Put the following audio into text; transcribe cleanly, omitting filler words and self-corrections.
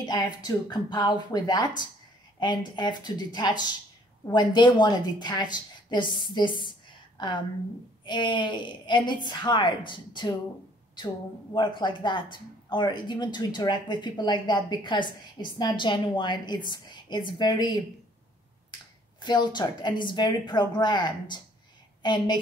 I have to compile with that and I have to detach when they want to detach. And it's hard to work like that, or even to interact with people like that, because it's not genuine. It's very filtered and it's very programmed and makes